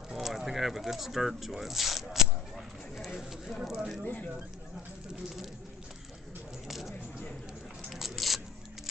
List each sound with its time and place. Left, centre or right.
0.1 s zipper: centre
3.2 s speech: centre
4.0 s speech: left
6.7 s a sound: centre
7.9 s biting: centre